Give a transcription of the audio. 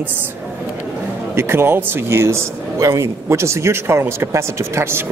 You can also use, I mean, which is a huge problem with capacitive touch.